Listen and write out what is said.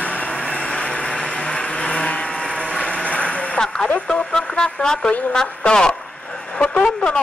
さあ、カデットオープンクラスはと言いますと、ほとんどの